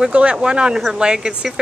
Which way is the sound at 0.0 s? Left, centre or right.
Right.